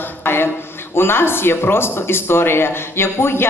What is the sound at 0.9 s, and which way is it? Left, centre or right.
Speech, left.